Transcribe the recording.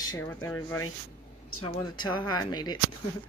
Share with everybody. So I want to tell how I made it.